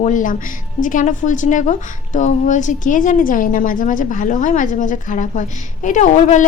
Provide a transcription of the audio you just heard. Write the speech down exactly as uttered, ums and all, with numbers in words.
বললাম যে কেন ফুলছে না গো? তো বলছে কে জানে, জানি না, মাঝে মাঝে ভালো হয়, মাঝে মাঝে খারাপ হয়। এটা ওর বেলায়।